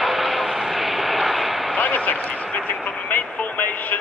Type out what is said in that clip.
Tiger Taxi splitting from the main formation.